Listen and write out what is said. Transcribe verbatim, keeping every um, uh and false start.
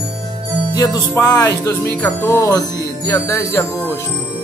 Dia dos Pais dois mil e quatorze, dia dez de agosto.